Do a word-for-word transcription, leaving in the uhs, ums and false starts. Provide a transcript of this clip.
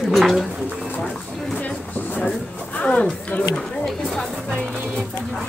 Mas é que o Fábio vai pedir.